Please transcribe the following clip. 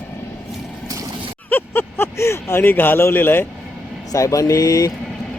आणि घालवलेलं आहे साहेबांनी.